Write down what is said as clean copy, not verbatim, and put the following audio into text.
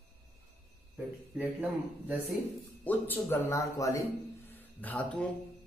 Platinum जैसी उच्च गलनांक वाली धातुओं।